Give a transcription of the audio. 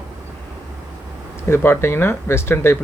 இது பார்த்தீங்கன்னா western type.